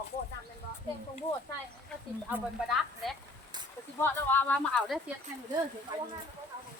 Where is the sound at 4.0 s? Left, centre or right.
Centre.